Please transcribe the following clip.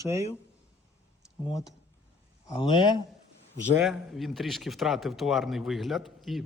Шею. От. Але вже він трішки втратив товарний вигляд і.